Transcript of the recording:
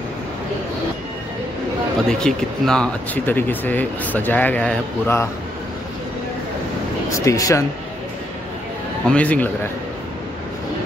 और देखिए कितना अच्छी तरीके से सजाया गया है पूरा स्टेशन, अमेजिंग लग रहा है।